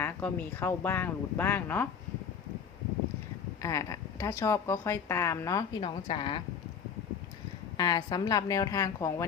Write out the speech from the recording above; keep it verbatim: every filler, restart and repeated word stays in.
ก็มีเข้าบ้างหลุดบ้างเนาะ อ่าถ้าชอบก็ค่อยตามเนาะพี่น้องจ๋า อ่าสำหรับแนวทางของวัน